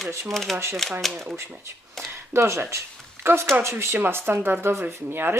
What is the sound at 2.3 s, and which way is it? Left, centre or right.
Speech, right.